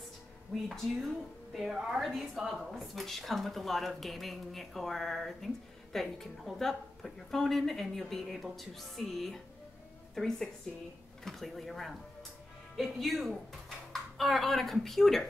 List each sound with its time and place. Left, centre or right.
0.7 s speech: centre